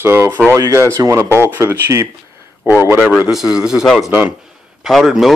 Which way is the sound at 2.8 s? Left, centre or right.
Right.